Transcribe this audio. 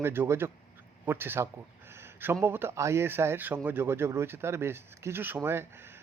যোগাযোগ করছে শাকুর। সম্ভবত আইএসআইয়ের সঙ্গে যোগাযোগ রয়েছে তার। বেশ কিছু সময়।